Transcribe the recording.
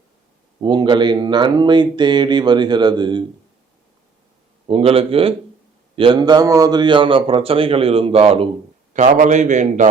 உங்களை நன்மை தேடி வருகிறது. உங்களுக்கு எந்த மாதிரியான பிரச்சனைகள் இருந்தாலும் கவலை வேண்டாம்.